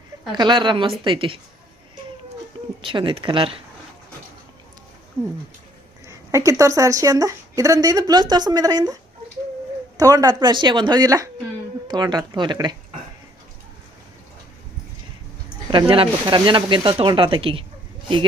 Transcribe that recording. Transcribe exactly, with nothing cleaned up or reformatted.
Colour ಮಸ್ತ್ ಐತಿ, ಚಂದ ಐತಿ ಕಲರ್. ಹ್ಞೂ, ಅಕ್ಕಿ ತೋರ್ಸ ಅರ್ಶಿ ಅಂದ. ಇದ್ರಂದ ಇದು ಬ್ಲೌಸ್ ತೋರ್ಸಮ್ಮ. ಇದ್ರಿಂದ ತೊಗೊಂಡ್ರಾತ್ ಬಿಡು ಅರ್ಶಿಯಾಗ ಒಂದು, ಹೌದಿಲ್ಲ? ತೊಗೊಂಡ್ರಾತ್ ಹೋಗ್ಲಿ ಕಡೆ. ರಂಜಾನ್ ಹಬ್ಬಕ್ಕೆ, ರಂಜಾನ್ ಹಬ್ಬಕ್ಕೆ ಇಂಥ ತೊಗೊಂಡ್ರಾತ್ ಅಕ್ಕಿಗೆ ಈಗ.